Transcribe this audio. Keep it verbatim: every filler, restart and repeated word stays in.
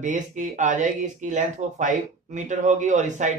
Base की आ जाएगी, इसकी लेंथ वो फाइव मीटर होगी और इस साइड।